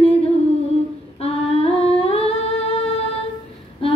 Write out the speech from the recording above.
दो। आ।